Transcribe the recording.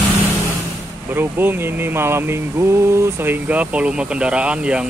Berhubung ini malam minggu, sehingga volume kendaraan yang